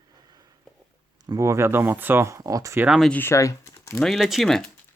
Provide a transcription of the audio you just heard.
Było wiadomo, co otwieramy dzisiaj. No i lecimy.